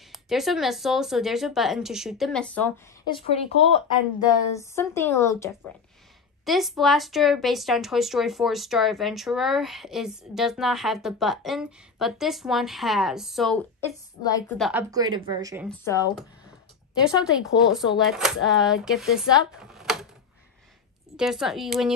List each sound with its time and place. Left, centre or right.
0.1 s speech: centre
3.1 s speech: centre
14.6 s a woman's voice: centre
15.8 s speech: centre
17.0 s speech: centre
21.2 s speech: centre